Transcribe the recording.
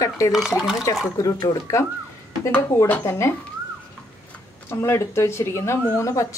Cut ചെയ്ത് വെച്ചിരിക്കുന്ന ചക്കക്കുരു ഇട്ട് കൊടുക്കാം. ഇതിൻ്റെ കൂടെ തന്നെ നമ്മൾ എടുത്തു വെച്ചിരിക്കുന്ന 3 പച്ച